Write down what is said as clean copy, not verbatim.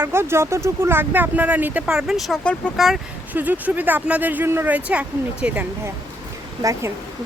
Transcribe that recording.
যতটুকু লাগবে আপনারা নিতে পারবেন, সকল প্রকার সুযোগ সুবিধা আপনাদের জন্য রয়েছে। এখন নিচে দেন ভাইয়া, দেখেন।